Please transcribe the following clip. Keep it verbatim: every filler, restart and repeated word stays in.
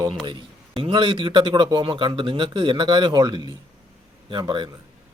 തോന്നുമായിരിക്കും. നിങ്ങൾ ഈ തീട്ടത്തിൽ കൂടെ പോകുമ്പോൾ കണ്ട് നിങ്ങൾക്ക് എന്നെക്കാളും ഹോൾഡില്ലേ ഞാൻ പറയുന്നത്.